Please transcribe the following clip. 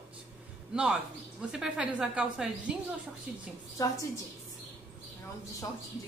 9. Você prefere usar calça jeans ou short jeans? Short jeans. Eu ando de short jeans.